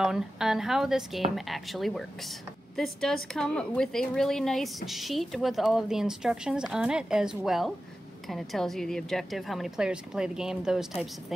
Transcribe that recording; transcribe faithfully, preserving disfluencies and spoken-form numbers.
On how this game actually works. This does come with a really nice sheet with all of the instructions on it as well. Kind of tells you the objective, how many players can play the game, those types of things.